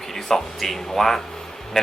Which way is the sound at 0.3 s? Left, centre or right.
Centre.